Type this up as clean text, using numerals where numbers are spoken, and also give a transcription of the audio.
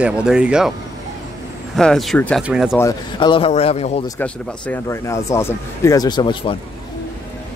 Yeah, well, there you go. It's true. Tatooine has a lot. I love how we're having a whole discussion about sand right now. It's awesome. You guys are so much fun.